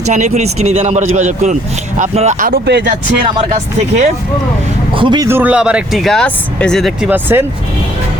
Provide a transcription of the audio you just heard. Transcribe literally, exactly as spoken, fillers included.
চান এখন স্ক্রিনে দেওয়া নাম্বারে যোগাযোগ করুন। আপনারা আরও পেয়ে যাচ্ছেন আমার কাছ থেকে খুবই দুর্লভ আর একটি গাছ, এই যে দেখতে পাচ্ছেন।